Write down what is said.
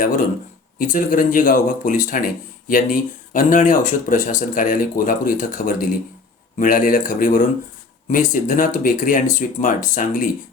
यावरून इचलकरंजी गावभाग पोलीस ठाणे यांनी अन्न आणि औषध प्रशासन कार्यालय कोल्हापूर इथं खबर दिली. मिळालेल्या खबरीवरून मे Siddhanath bakery and sweet mart, Sangli.